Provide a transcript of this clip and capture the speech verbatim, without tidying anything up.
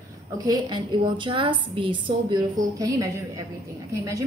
Okay, and it will just be so beautiful. Can you imagine with everything? I can imagine.